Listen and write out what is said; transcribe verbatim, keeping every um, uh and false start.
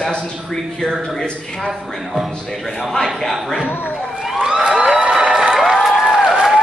Assassin's Creed character. It's Catherine on the stage right now. Hi, Catherine.